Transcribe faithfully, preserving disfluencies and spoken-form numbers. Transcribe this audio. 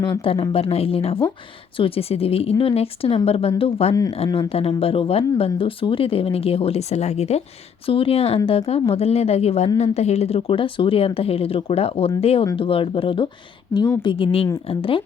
ಅನ್ನುವಂಥ ನಂಬರ್ನ ಇಲ್ಲಿ ನಾವು ಸೂಚಿಸಿದ್ದೀವಿ. ಇನ್ನು ನೆಕ್ಸ್ಟ್ ನಂಬರ್ ಬಂದು ಒನ್ ಅನ್ನುವಂಥ ನಂಬರು. ಒನ್ ಬಂದು ಸೂರ್ಯದೇವನಿಗೆ ಹೋಲಿಸಲಾಗಿದೆ. ಸೂರ್ಯ ಅಂದಾಗ ಮೊದಲನೇದಾಗಿ ಒನ್ ಅಂತ ಹೇಳಿದರೂ ಕೂಡ, ಸೂರ್ಯ ಅಂತ ಹೇಳಿದರೂ ಕೂಡ ಒಂದೇ ಒಂದು ವರ್ಡ್ ಬರೋದು, ನ್ಯೂ ಬಿಗಿನಿಂಗ್ ಅಂದರೆ.